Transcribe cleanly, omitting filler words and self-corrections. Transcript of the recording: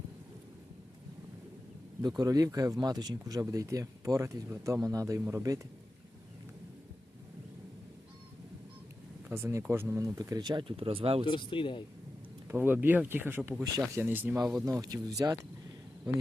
До королівки в маточнику вже буде йти, поратись, бо тому треба йому робити. Фазани кожну минуту кричать, тут розвелися. Розстріляй. Павло бігав тільки що по кущах, я не знімав одного, хотів взяти. Вони